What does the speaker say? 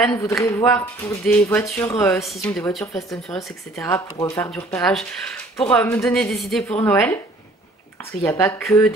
Anne voudrait voir pour des voitures, s'ils ont des voitures Fast and Furious, etc. pour faire du repérage, pour me donner des idées pour Noël. Parce qu'il n'y a pas que